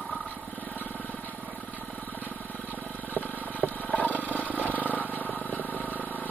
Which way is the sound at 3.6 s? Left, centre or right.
Left.